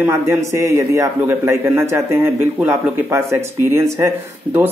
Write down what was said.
माध्यम से यदि आप लोग अप्लाई करना चाहते हैं, बिल्कुल आप लोग के पास एक्सपीरियंस है, 2